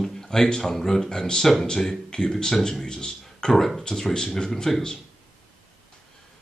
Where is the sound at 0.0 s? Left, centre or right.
Centre.